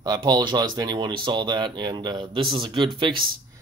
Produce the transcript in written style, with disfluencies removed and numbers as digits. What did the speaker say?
I apologize to anyone who saw that, and this is a good fix.